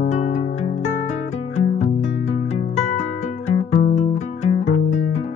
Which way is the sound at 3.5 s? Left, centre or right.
Left.